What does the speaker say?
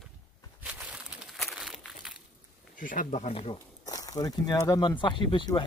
شوف شحال دخلنا شوف، ولكن هذا ما ننصحش باش واحد.